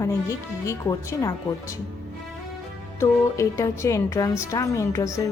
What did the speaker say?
ওখানে গিয়ে কী কী করছি না করছি। তো এটা হচ্ছে এন্ট্রান্সটা। আমি এন্ট্রান্সের